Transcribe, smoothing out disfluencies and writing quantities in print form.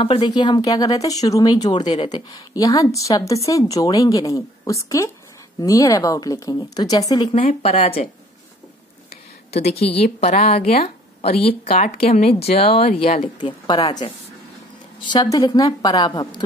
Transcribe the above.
पर देखिए हम क्या कर रहे थे, शुरू में ही जोड़ दे रहे थे। यहाँ शब्द से जोड़ेंगे नहीं, उसके नियर अबाउट लिखेंगे। तो जैसे लिखना है पराजय, तो देखिए ये परा आ गया और ये काट के हमने ज और या लिख दिया, पराजय। शब्द लिखना है पराभव, तो